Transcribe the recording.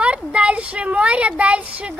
Дальше моря, дальше.